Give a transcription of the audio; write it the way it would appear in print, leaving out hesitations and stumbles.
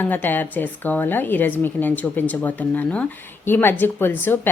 తయారు చేసుకోవాలో ఈరోజు మీకు నేను చూపించబోతున్నాను. ఈ మజ్జిగ పులుసు.